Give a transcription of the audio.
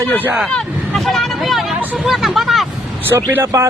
Nyo siya. Kasalanan mo yun. Ako sumulat ng batas. So pinapara